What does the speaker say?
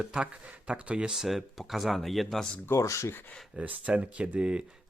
Tak to jest pokazane. Jedna z gorszych scen, kiedy